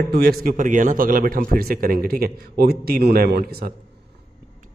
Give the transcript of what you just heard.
2x के ऊपर गया ना तो अगला बेट हम फिर से करेंगे, ठीक है, वो भी 3 गुना अमाउंट के साथ।